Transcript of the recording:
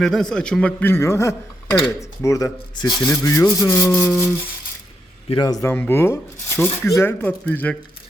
Nedense açılmak bilmiyor. Heh, evet, burada sesini duyuyorsunuz. Birazdan bu çok güzel patlayacak.